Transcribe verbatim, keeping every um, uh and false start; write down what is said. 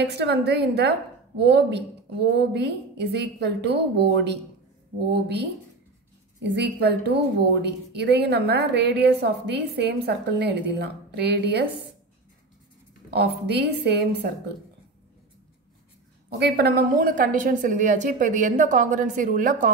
Next வந்து இந்த O B O B is equal to O D O B is equal to O D. இதையும் நம்ம radius of the same சர்க்கிள்னு எழுதிடலாம். Radius of the same circle. Okay, இப்போ நம்ம மூணு conditions எழுதியாச்சு. இப்போ இது எந்த காங்குரன்சி ரூலில்?